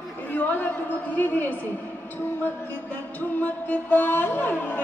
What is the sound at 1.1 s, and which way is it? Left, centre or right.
Music, left.